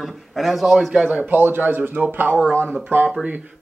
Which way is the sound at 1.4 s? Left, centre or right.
Right.